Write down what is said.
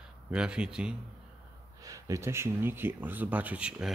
Graffiti. No i te silniki, można zobaczyć,